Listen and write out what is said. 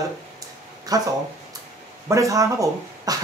คลาส2บันไดทางครับผม